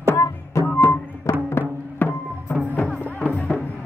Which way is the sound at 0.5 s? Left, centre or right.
Left.